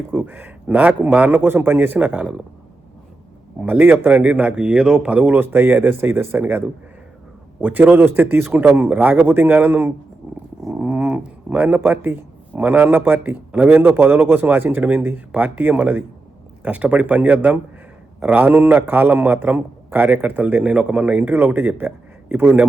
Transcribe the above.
నాకు మా అన్న కోసం పనిచేస్తే నాకు ఆనందం. మళ్ళీ చెప్తానండి, నాకు ఏదో పదవులు వస్తాయి, అది వస్తాయి, ఇది వస్తాయని కాదు. వచ్చే రోజు వస్తే తీసుకుంటాం, రాకపోతే ఇంకా ఆనందం. మా అన్న పార్టీ, మన అన్న పార్టీ, మనమేందో పదవుల కోసం ఆశించడం ఏంది? పార్టీయే మనది. కష్టపడి పనిచేద్దాం. రానున్న కాలం మాత్రం కార్యకర్తలదే. నేను ఒక మొన్న ఇంటర్వ్యూలో ఒకటే చెప్పా, ఇప్పుడు.